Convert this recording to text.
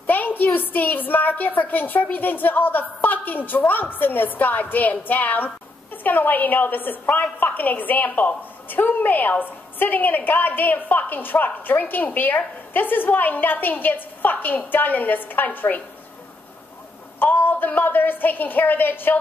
Thank you, Steve's Market, for contributing to all the fucking drunks in this goddamn town. Just gonna let you know this is prime fucking example. Two males sitting in a goddamn fucking truck drinking beer. This is why nothing gets fucking done in this country. All the mothers taking care of their children.